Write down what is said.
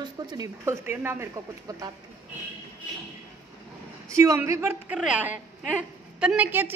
कुछ नहीं बोलते ना मेरे को कुछ बताते। शिवम भी व्रत कर रहा है, हैं? तन्ने क्या?